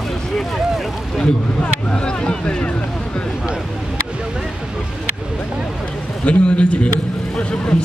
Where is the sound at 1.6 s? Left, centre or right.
Left.